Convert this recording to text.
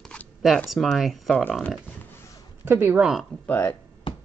That's my thought on it. Could be wrong, but.